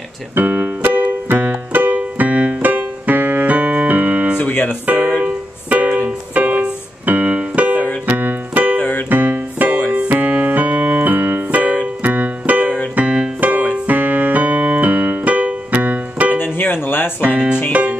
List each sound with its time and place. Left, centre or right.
0.4 s keyboard: right
0.8 s keyboard: right
2.0 s keyboard: right
4.4 s music: left
4.9 s music: right
6.6 s keyboard: right
8.7 s keyboard: left
9.1 s music: right
9.8 s keyboard: right
16.3 s music: left
17.2 s music: right